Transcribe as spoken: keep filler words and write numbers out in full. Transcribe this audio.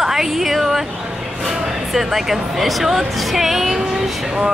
Are you, is it like a visual change or?